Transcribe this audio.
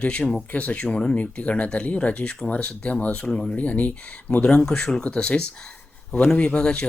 राज्याचे मुख्य सचिव म्हणून नियुक्ती करण्यात आली. राजेश कुमार सध्या महसूल, नोंदणी आणि मुद्रांक शुल्क तसेच वन विभागाचे.